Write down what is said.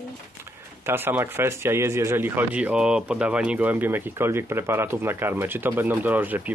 Ta sama kwestia jest, jeżeli chodzi o podawanie gołębiom jakichkolwiek preparatów na karmę. Czy to będą drożdże.